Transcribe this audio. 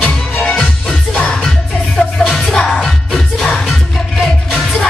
웃지마, 너 재수없어. 웃지마, 웃지마, 좀 가까이 좀 붙지마.